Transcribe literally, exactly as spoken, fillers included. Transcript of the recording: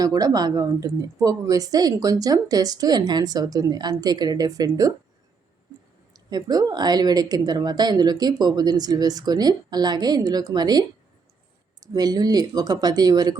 కూడా బాగా ఉంటుంది. పోపు వేస్తే ఇంకొంచెం టేస్ట్ ఎన్హాన్స్ అవుతుంది. అంతే ఇక్కడ డిఫరెంట్. ఇప్పుడు ఆయిల్ వేడెక్కిన తర్వాత ఇందులోకి పోపు దినుసులు వేసుకొని, అలాగే ఇందులోకి మరి వెల్లుల్లి ఒక పది వరకు.